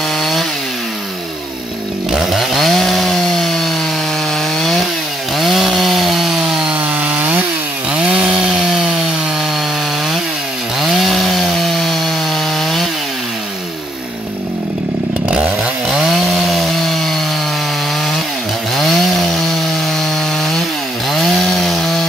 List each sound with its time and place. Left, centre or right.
0.2 s chainsaw: centre
2.1 s chainsaw: centre
7.0 s chainsaw: right
7.9 s chainsaw: right
10.8 s chainsaw: centre
16.1 s chainsaw: centre
18.8 s chainsaw: centre
21.1 s chainsaw: centre